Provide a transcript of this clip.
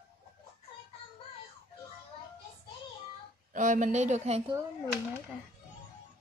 Rồi mình đi được hàng thứ mười mấy rồi.